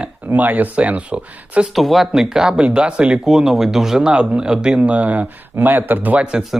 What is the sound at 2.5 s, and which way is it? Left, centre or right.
Speech, right.